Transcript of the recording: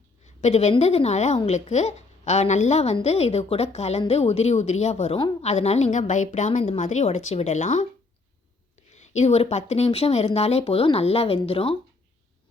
இப்போ இது வெந்ததுனால உங்களுக்கு நல்லா வந்து இது கூட கலந்து உதிரி உதிரியாக வரும். அதனால் நீங்கள் பயப்படாமல் இந்த மாதிரி உடச்சி விடலாம். இது ஒரு 10 நிமிஷம் இருந்தாலே போதும், நல்லா வெந்துடும்.